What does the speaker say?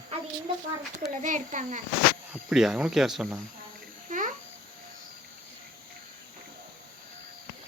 அது இந்த ஃபாரஸ்ட்டுக்குள்ளே தான் எடுத்தாங்க. அப்படியா? உனக்கு யார் சொன்னா? ஆ?